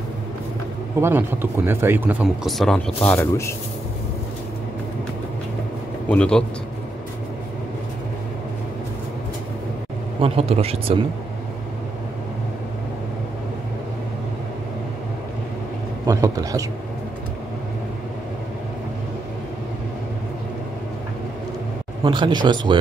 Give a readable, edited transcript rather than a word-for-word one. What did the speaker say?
وبعد ما نحط الكنافة، أي كنافة متكسرة هنحطها على الوش ونضغط، وهنحط رشة سمنة، وهنحط الحشو، وهنخلي شوية صغيرين.